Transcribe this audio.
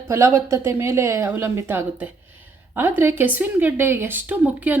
ಫಲವತ್ತತೆ ಮೇಲೆ ಅವಲಂಬಿತ ಆಗುತ್ತೆ. ಆದರೆ ಕೆಸುವಿನ ಗೆಡ್ಡೆ ಎಷ್ಟು ಮುಖ್ಯ.